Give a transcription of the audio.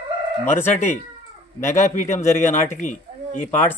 మరుసటి mega PTM జరిగే నాటికి ఈ పాఠశాల.